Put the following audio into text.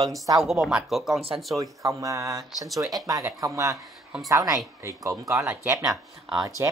Phần sau của bo mạch của con Sansui S3-006 này thì cũng có là chép nè, chép.